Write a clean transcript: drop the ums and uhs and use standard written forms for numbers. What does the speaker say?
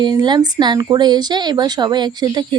নিলাম স্নান করে এসে এবার সবাই একসাথে।